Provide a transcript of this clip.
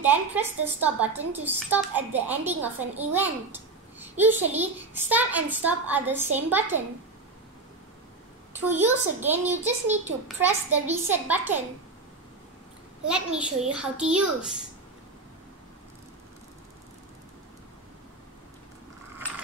Then press the stop button to stop at the ending of an event. Usually, start and stop are the same button. To use again, you just need to press the reset button. Let me show you how to use.